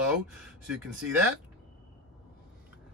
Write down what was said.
So you can see that.